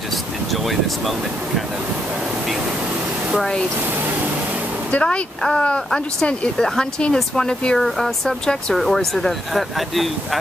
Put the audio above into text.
Just enjoy this moment kind of feeling. Right. Did I understand hunting is one of your subjects, or is it a... I do.